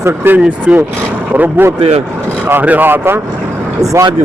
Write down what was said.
Ефективністю роботи агрегата. Ззаді.